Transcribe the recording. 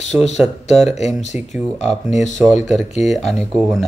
170 MCQ आपने solve करके आने को होना।